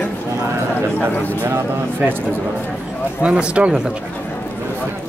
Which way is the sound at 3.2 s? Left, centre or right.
Right.